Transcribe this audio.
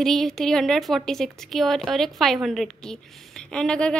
346 की और एक 500 की। एंड अगर।